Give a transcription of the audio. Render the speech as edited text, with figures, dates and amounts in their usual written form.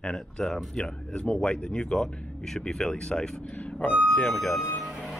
And it, you know, has more weight than you've got, you should be fairly safe. All right, down we go.